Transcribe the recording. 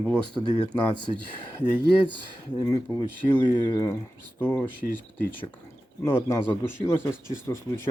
Було 119 яєць, і ми отримали 106 птичок. Ну, одна задушилася чисто случайно.